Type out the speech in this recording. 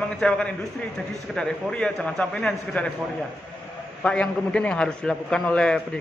Mengecewakan industri, jadi sekedar euforia, jangan sampai ini hanya sekedar euforia. Pak, yang kemudian yang harus dilakukan oleh